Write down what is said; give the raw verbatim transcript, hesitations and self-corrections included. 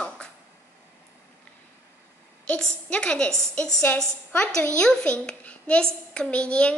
It's look at this. It says, what do you think this comedian